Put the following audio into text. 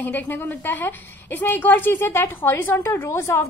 नहीं देखने को मिलता है। इसमें एक और चीज है that horizontal rows of